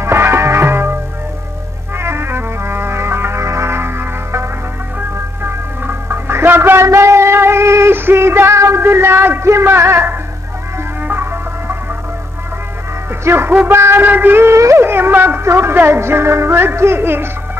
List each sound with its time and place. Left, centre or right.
0.0 s music: right
2.0 s music: right
6.8 s a sound: right
7.9 s music: right
8.5 s a sound: right
11.0 s music: right
13.1 s speech: right
13.7 s music: right
14.0 s a sound: right
14.8 s speech: right